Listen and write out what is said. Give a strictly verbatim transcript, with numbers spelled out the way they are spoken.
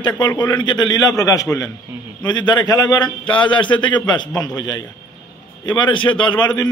একটা কল করলেন কি একটা লীলা প্রকাশ করলেন, নদীর ধারে খেলা করেন, জাহাজ আসতে থেকে ব্যাস বন্ধ হয়ে যায়। এবারে সে দশ বারো দিন।